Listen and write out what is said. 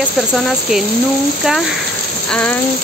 Personas que nunca han